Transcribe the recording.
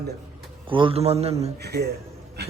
Goldum annem mi?